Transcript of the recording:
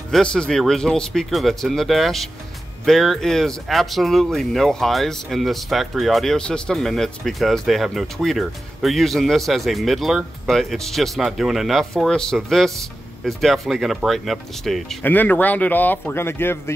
This is the original speaker that's in the dash. There is absolutely no highs in this factory audio system, and it's because they have no tweeter. They're using this as a middler, but it's just not doing enough for us. So this is definitely gonna brighten up the stage. And then to round it off, we're gonna give the